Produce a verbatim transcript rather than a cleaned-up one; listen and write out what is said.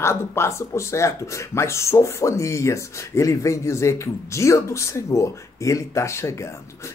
Passa por certo. Mas Sofonias, ele vem dizer que o dia do Senhor, ele está chegando.